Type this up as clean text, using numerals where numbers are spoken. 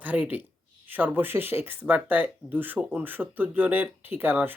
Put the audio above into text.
Authority সর্বশেষ x বার্তায় 269 জনের ঠিকানা।